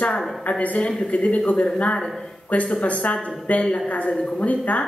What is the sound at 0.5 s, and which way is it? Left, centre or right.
Speech, left.